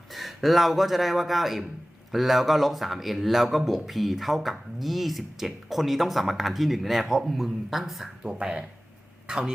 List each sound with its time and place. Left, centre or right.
0.1 s speech: centre
8.2 s speech: centre